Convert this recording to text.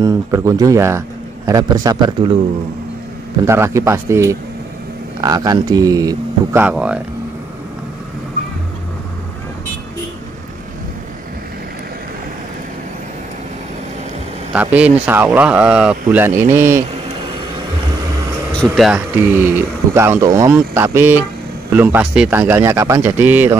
Berkunjung ya harap bersabar dulu, bentar lagi pasti akan dibuka kok. Tapi insya Allah bulan ini sudah dibuka untuk umum, tapi belum pasti tanggalnya kapan. Jadi